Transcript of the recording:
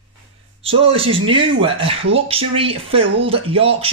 So this is new luxury filled Yorkshire.